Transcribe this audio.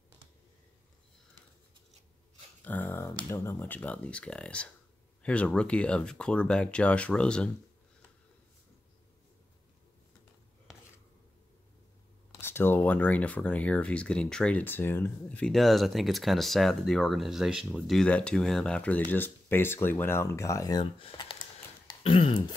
Don't know much about these guys. Here's a rookie of quarterback Josh Rosen. Still wondering if we're going to hear if he's getting traded soon. If he does, I think it's kind of sad that the organization would do that to him after they just basically went out and got him.